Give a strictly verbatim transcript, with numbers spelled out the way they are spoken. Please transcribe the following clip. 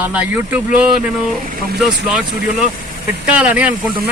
నా యూట్యూబ్లో నేను ప్రభుదాస్ వ్లాగ్ స్టూడియోలో పెట్టాలని అనుకుంటున్నా.